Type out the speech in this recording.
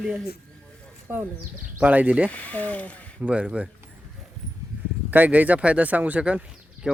पाळाय दिले. बरं बरं. काय गाईचा फायदा सांगू शकाल? किंवा?